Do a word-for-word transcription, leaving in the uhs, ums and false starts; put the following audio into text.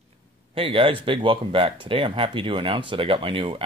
Hey guys, big welcome back. Today I'm happy to announce that I got my new